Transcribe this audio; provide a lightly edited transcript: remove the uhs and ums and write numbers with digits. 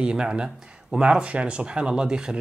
معنى، وما أعرفش يعني سبحان الله دي.